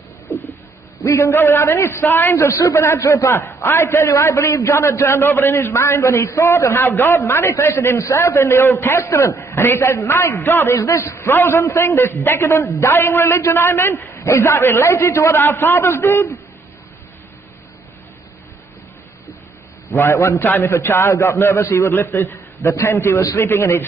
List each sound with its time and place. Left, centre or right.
0.3 s a sound: left
1.0 s a man's voice: left
20.0 s a man's voice: left